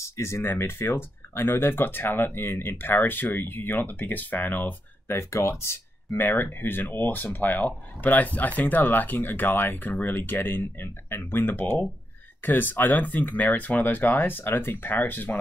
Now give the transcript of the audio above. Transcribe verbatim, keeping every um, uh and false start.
Is in their midfield. I know they've got talent in, in Parish, who you're not the biggest fan of. They've got Merritt, who's an awesome player. But I, th- I think they're lacking a guy who can really get in and, and win the ball. Because I don't think Merritt's one of those guys. I don't think Parish is one of